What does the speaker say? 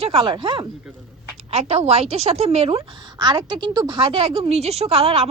Colour, হ্যাঁ, একটা হোয়াইটের সাথে মেরুন, আর একটা কিন্তু ভাইদের একদম নিজস্ব কালার।